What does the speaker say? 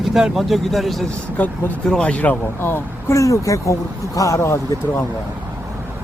먼저 기다리셨으니까 먼저 들어가시라고. 그래서 걔 거기로 가 알아가지고 들어간 거야.